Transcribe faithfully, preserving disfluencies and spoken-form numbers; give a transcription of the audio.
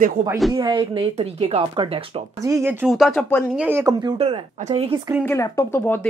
देखो भाई, ये है एक नए तरीके का आपका डेस्कटॉप। जी ये जूता चप्पल नहीं है, ये कंप्यूटर है। अच्छा, एक ही स्क्रीन के लैपटॉप तो बहुत।